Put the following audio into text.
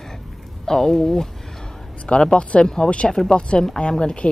Oh, it's got a bottom. Always check for the bottom. I am going to keep.